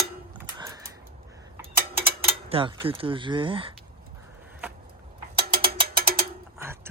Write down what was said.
Так, тут уже. А.